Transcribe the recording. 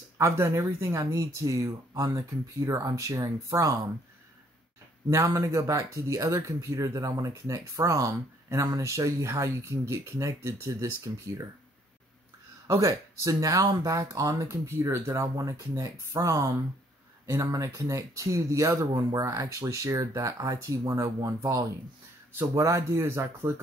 I've done everything I need to on the computer I'm sharing from. Now I'm going to go back to the other computer that I want to connect from, and I'm going to show you how you can get connected to this computer. Okay, so now I'm back on the computer that I want to connect from, and I'm going to connect to the other one where I actually shared that IT101 volume. So what I do is I click